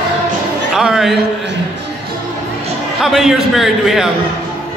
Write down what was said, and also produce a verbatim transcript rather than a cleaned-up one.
All right. How many years married do we have?